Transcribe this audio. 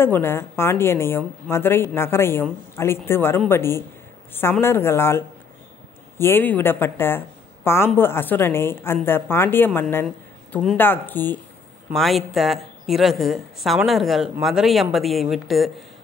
குண பாண்டியனையும் மதுரை நகரையும் அழித்து வரும்படி சமணர்களால் ஏவிவிடப்பட்ட பாம்பு அசுரனை அந்த பாண்டிய மன்னன் துண்டாக்கி மாய்த்த பிறகு சமணர்கள் மதுரையம்பதியை விட்டு.